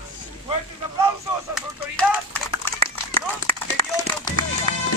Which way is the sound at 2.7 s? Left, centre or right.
Centre.